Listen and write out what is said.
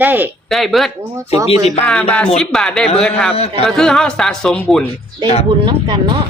ได้ ได้เบิด โอ้ย 10 20 บาท 5 บาท 10 บาทได้เบิดครับ ก็คือเฮาสะสมบุญ ได้บุญนำกันเนาะ